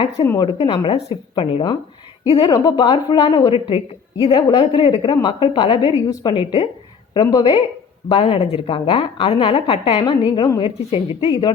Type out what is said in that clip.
Action மோடுக்கு நம்மளை shift பண்ணிடும். இது ரொம்ப பவர்ஃபுல்லான ஒரு ட்ரிக். இதை உலகத்தில் இருக்கிற மக்கள் பல பேர் யூஸ் பண்ணிவிட்டு ரொம்பவே பலனடைஞ்சிருக்காங்க. அதனால் கட்டாயமாக நீங்களும் முயற்சி செஞ்சுட்டு இதோட.